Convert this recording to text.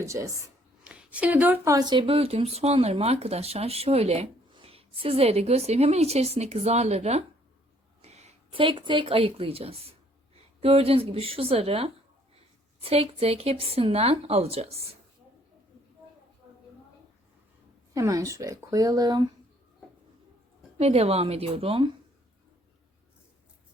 Böleceğiz. Şimdi 4 parçaya böldüğüm soğanlarımı arkadaşlar şöyle sizlere de göstereyim. Hemen içerisindeki zarları tek tek ayıklayacağız. Gördüğünüz gibi şu zarı tek tek hepsinden alacağız. Hemen şuraya koyalım. Ve devam ediyorum.